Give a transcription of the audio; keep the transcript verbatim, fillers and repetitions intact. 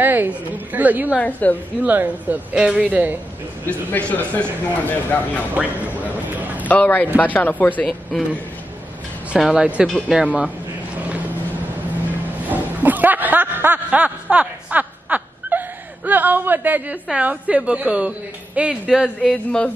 Crazy. Look, you learn stuff. You learn stuff every day. Just to make sure the sensor's going there without, you know, breaking or whatever. All right, by trying to force it. Mm. Sound like typical. Never mind. Look on what that just sounds typical. It does. It most.